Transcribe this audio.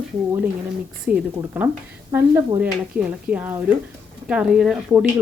പോലെ ഇങ്ങനെ മിക്സ് ചെയ്ത് കൊടുക്കണം. നല്ല പോലെ ഇളക്കി ഇളക്കി ആ ഒരു കറിയുടെ പൊടികൾ.